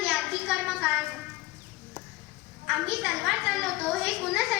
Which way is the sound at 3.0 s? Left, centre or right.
Centre.